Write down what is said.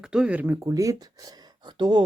Кто вермикулит, кто